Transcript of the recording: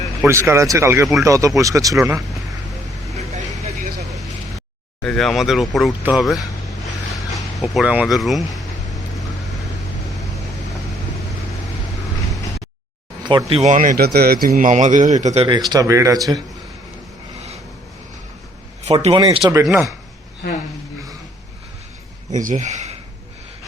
পরিষ্কার আছে, কালকের পুলটা অত পরিষ্কার ছিল না। এই যে আমাদের ওপরে উঠতে হবে, ওপরে আমাদের রুম 41। এটাতে I think মামাদের, এটাতে একটা এক্সট্রা বেড আছে। 41-এ এক্সট্রা বেড না? হ্যাঁ। এই যে।